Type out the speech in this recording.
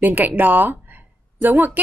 Bên cạnh đó, dấu ngoặc.